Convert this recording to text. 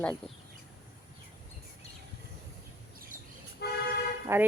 লাগে। আর।